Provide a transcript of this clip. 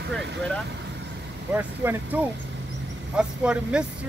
Great, read that. Verse 22. As for the mystery.